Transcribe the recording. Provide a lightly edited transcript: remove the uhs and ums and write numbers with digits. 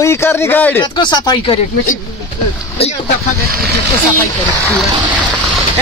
صفٲیی کرنہِ گاڑِ۔ پتہٕ گوٚو صفٲیی کٔرِتھ۔ مےٚ چھِ دفعہ گژھِ صفٲیی کٔرِتھ۔